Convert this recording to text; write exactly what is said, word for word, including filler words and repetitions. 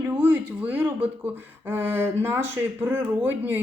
Вироботку нашої природньої.